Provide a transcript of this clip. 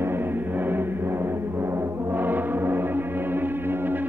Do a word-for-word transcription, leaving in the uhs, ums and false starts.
(no speech)